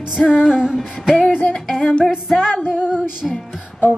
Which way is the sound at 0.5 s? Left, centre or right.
Centre.